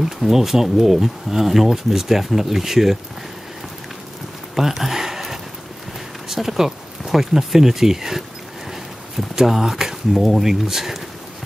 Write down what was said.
Although it's not warm, and autumn is definitely here. But I sort of got quite an affinity for dark mornings.